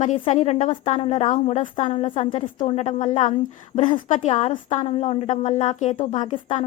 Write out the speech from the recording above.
మరి శని రెండవ స్థానంలో, రాహు మూడవ స్థానంలో సంచరిస్తూ ఉండటం వల్ల, బృహస్పతి ఆరో స్థానంలో ఉండటం వల్ల, కేతు భాగ్యస్థానం.